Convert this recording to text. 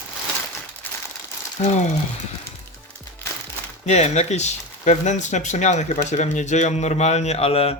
Oh. Nie wiem, jakieś wewnętrzne przemiany chyba się we mnie dzieją normalnie, ale.